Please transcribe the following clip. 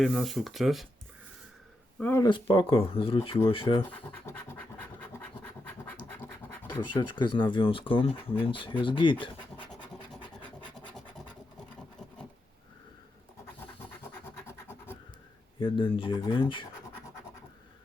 Na sukces, ale spoko, zwróciło się troszeczkę z nawiązką, więc jest git. 1,9.